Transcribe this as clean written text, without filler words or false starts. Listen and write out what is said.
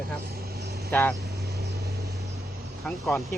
ครับ จาก ครั้งก่อนที่